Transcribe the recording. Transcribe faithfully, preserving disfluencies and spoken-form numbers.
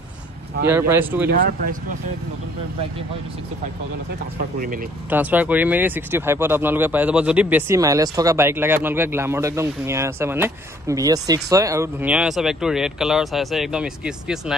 ইয়াৰ প্ৰাইচটো কৈ দিব। ইয়াৰ প্ৰাইচটো আছে, এইটো নতুন বাইকে হয়, এইটো sixty five thousand আছে ট্ৰান্সফাৰ কৰি মেলি। ট্ৰান্সফাৰ কৰি মেলি ছিক্সটি ফাইভত আপোনালোকে পাই যাব। যদি বেছি মাইলেজ থকা বাইক লাগে আপোনালোকে, গ্লামাৰটো একদম ধুনীয়া আছে, মানে B S six হয় আৰু ধুনীয়া আছে বাইকটো। ৰেড কালাৰ চাই আছে, একদম স্ক্ৰেচ স্ক্ৰেচ নাই।